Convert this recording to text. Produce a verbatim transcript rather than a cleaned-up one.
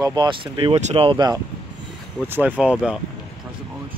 Well, Boston B, what's it all about? What's life all about? Present moment.